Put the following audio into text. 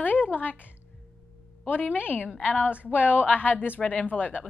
Like, what do you mean? And I was, well, I had this red envelope that was